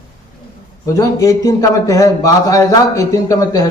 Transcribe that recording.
বুঝুন, এই তিন কামেতে হে বাজ আয় যাক, এই তিন কামেতে।